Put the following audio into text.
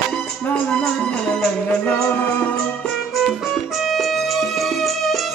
La la la la la la la.